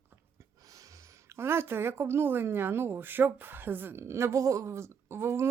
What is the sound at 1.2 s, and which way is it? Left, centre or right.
Speech, right.